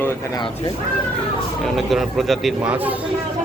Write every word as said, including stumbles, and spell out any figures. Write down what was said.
এখানে আছে অনেক ধরনের প্রজাতির মাছ।